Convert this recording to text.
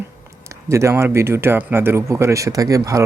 যদি আমার ভিডিওটা আপনাদের উপকার এসে থাকে, ভালো।